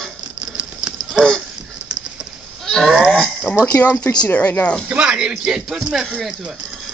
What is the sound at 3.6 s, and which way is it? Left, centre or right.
Speech, left.